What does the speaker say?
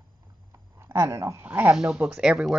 I don't know. I have notebooks everywhere.